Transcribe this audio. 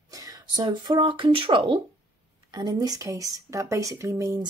So for our control, and in this case that basically means